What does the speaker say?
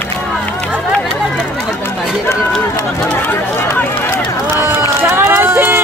Jangan.